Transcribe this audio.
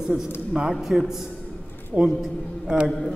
Markets und